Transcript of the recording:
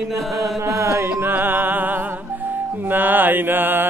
ניי ניי.